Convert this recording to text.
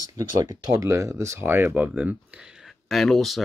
Looks like a toddler this high above them. And also